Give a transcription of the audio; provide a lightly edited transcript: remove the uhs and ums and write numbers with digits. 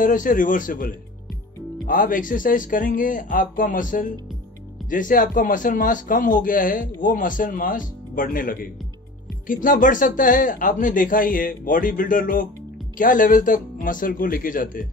तरह से रिवर्सिबल है। आप एक्सरसाइज करेंगे, आपका मसल, जैसे आपका मसल मास कम हो गया है, वो मसल मास बढ़ने लगेगा। कितना बढ़ सकता है आपने देखा ही है, बॉडी बिल्डर लोग क्या लेवल तक मसल को लेके जाते हैं।